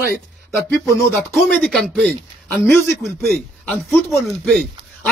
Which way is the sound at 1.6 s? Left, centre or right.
Centre.